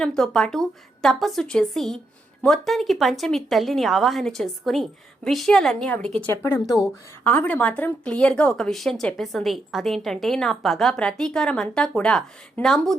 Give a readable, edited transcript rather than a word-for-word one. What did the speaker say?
తో పాటు తపస్సు చేసి మొత్తానికి పంచమి తల్లిని ఆవాహన చేసుకుని విషయాలన్నీ ఆవిడికి చెప్పడంతో ఆవిడ మాత్రం క్లియర్గా ఒక విషయం చెప్పేసింది. అదేంటంటే, నా పగ ప్రతీకారం అంతా కూడా నంబు.